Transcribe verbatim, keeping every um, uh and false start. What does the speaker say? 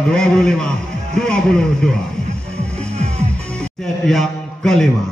dua puluh lima dua puluh dua. Set yang kelima.